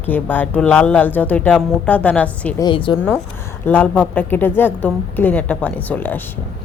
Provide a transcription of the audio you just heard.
বা একটু লাল লাল, যত এটা মোটা দানা ছিঁড়ে এই জন্য লাল ভাবটা কেটে যায়, একদম ক্লিন একটা পানি চলে আসে।